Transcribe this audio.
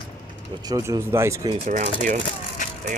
The children's ice creams around here. They